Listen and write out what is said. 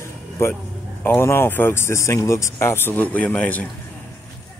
But all in all, folks, this thing looks absolutely amazing.